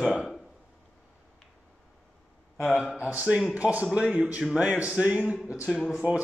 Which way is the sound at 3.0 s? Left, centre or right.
Right.